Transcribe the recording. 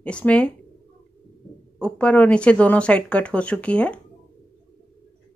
इसमें ऊपर और नीचे दोनों साइड कट हो चुकी है।